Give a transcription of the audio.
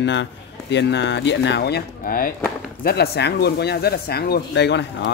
Tiền điện nào nhá. Đấy, rất là sáng luôn có nhá, rất là sáng luôn. Đây con này. Đó.